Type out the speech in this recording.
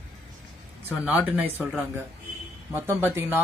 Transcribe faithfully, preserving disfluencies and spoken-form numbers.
So நாட்டு நாய் சொல்கிறாங்க. மொத்தம் பார்த்தீங்கன்னா.